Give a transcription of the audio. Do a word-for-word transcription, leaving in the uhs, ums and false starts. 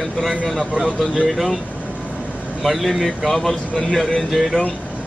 యంత్రాంగాన్ని అప్రమత్తం చేయడం, మళ్ళీ మీకు కావాల్సినన్ని అరేంజ్ చేయడం.